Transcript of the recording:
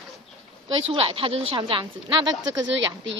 堆出来，它就是像这样子。那这个是养地。